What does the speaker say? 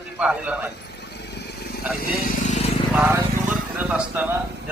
पाहिला नाही आणि हे महाराष्ट्रभर फिरत असताना.